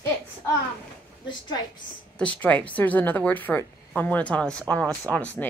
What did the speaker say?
It's the stripes. The stripes. There's another word for it on when it's on a snake.